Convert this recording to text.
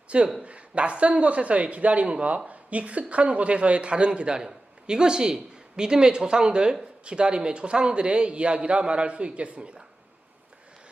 즉, 낯선 곳에서의 기다림과 익숙한 곳에서의 다른 기다림. 이것이 믿음의 조상들, 기다림의 조상들의 이야기라 말할 수 있겠습니다.